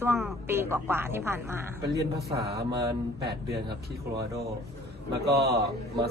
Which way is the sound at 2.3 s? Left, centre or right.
Centre.